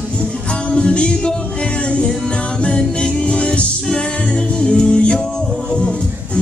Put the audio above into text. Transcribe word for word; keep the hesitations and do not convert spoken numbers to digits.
I'm a legal alien, I'm an Englishman in New York.